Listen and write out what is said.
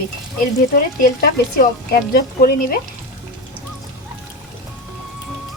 এর ভেতরে তেলটা বেশি অ্যাবজর্ব করে নেবে।